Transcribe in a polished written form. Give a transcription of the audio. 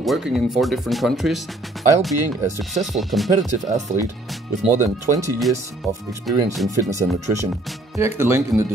Working in 4 different countries, while being a successful competitive athlete with more than 20 years of experience in fitness and nutrition. Check the link in the